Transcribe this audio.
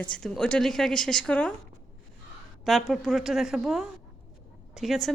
আচ্ছা, তুমি ওইটা লিখে আগে শেষ করো, তারপর পুরোটা দেখাবো, ঠিক আছে?